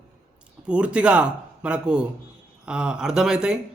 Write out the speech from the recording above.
పూర్తిగా మనకు అర్థమవుతాయి.